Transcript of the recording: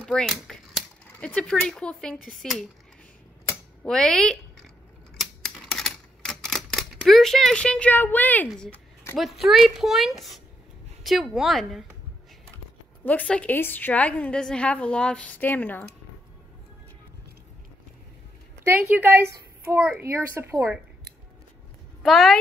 Brink. It's a pretty cool thing to see. Wait. Bushin Ashindra wins with 3 points to 1. Looks like Ace Dragon doesn't have a lot of stamina. Thank you guys for your support. Bye.